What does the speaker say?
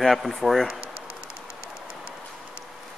Happen for you.